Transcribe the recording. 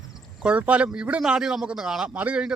കുഴൽപ്പാലം ഇവിടെ നിന്ന് ആദ്യം നമുക്കൊന്ന് കാണാം. അത് കഴിഞ്ഞിട്ട്.